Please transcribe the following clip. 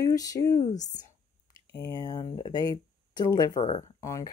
Shoes, and they deliver on